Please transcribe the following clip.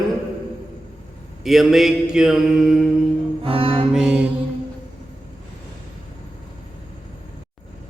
എന്നേക്കും. ആമേൻ.